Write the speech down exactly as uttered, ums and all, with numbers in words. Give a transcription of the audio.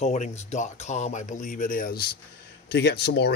Coatings dot com, I believe it is, to get some more.